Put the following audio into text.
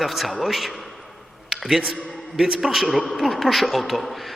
W całość. Więc proszę o to.